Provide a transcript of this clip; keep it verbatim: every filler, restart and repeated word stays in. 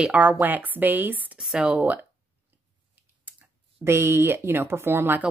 They are wax based, so they, you know, perform like a